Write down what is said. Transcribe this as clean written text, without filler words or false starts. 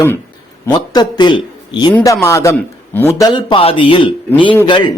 மொத்தத்தில் இந்த மாதம் முதல் பாதியில் நீங்கள்